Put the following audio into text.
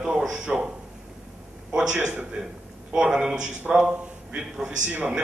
Того, щоб очистити органи внутрішніх справ від професійно.